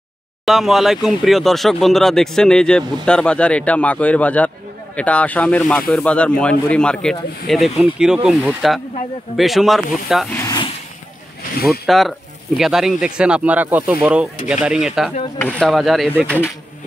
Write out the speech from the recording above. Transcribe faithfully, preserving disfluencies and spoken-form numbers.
আসসালামু আলাইকুম প্রিয় দর্শক বন্ধুরা, দেখছেন এই যে ভুট্টার বাজার, এটা মাকইয়ের বাজার, এটা আসামের মাকইয়ের বাজার, ময়নবুড়ি মার্কেট। এ দেখুন কীরকম ভুট্টা, বেসুমার ভুট্টা, ভুট্টার গ্যাদারিং দেখছেন আপনারা কত বড় গ্যাদারিং এটা ভুট্টা বাজার। এ দেখুন।